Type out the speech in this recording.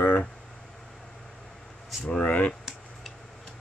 All right.